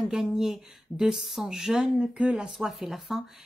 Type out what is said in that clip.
Gagner de son jeûne que la soif et la faim.